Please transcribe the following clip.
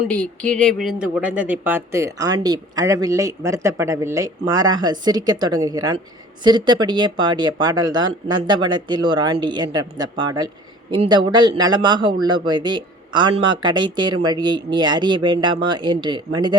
Aunty கீழே விழுந்து உடைந்ததை பார்த்து ஆண்டி அழவில்லை, வருத்தப்படவில்லை, மாறாக சிரிக்கத் தொடங்குகிறான். சிரித்தபடியே பாடிய பாடல்தான் நந்தவனத்தில் ஒரு ஆண்டி என்ற அந்த பாடல். இந்த உடல் நலமாக உள்ளபோதே ஆன்மா கடை தேறும் வழியை நீ அறிய வேண்டாமா என்று மனிதர்.